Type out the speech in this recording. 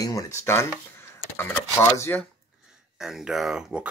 When it's done, I'm going to pause you, and we'll